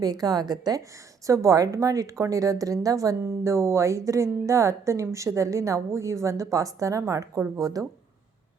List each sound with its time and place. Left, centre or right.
0.0 s a woman's voice: right
1.3 s a woman's voice: right